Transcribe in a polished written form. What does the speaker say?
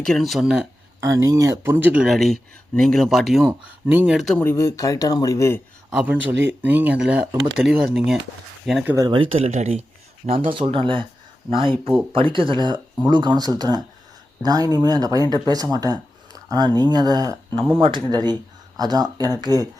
படிக்கிறேன்னு சொன்னேன். ஆனால் நீங்கள் புரிஞ்சுக்கல டாடி. நீங்களும் பாட்டியும் நீங்கள் எடுத்த முடிவு கரெக்டான முடிவு அப்படின்னு சொல்லி நீங்கள் அதில் ரொம்ப தெளிவாக இருந்தீங்க. எனக்கு வேறு வழி தெரியல டாடி. நான் தான் சொல்கிறேன்ல, நான் இப்போது படிக்கிறதில் முழு கவனம் செலுத்துகிறேன். நான் இனிமேல் அந்த பையன்கிட்ட பேச மாட்டேன். ஆனால் நீங்கள் அதை நம்ப மாட்டீங்க டாடி. அதான் எனக்கு.